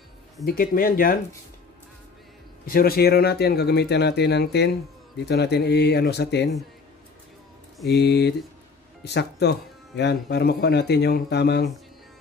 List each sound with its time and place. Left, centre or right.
0.5 s speech: left
2.6 s speech: left
7.9 s speech: left